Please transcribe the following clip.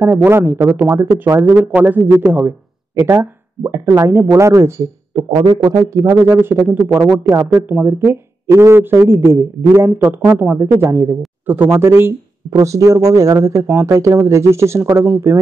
এখানে বলা নেই, তবে তোমাদেরকে চয়েসেবল কলেজে যেতে হবে, এটা একটা লাইনে বলা রয়েছে। তো কবে, কোথায়, কিভাবে যাবে সেটা কিন্তু পরবর্তী আপডেট তোমাদেরকে এই ওয়েবসাইটই দেবে, দিলে আমি তৎক্ষণাৎ তোমাদেরকে জানিয়ে দেবো। তো তোমাদের এই প্রসিডিওর ভাবে 11 থেকে 15 তারিখের মধ্যে রেজিস্ট্রেশন করো এবং পেমেন্ট।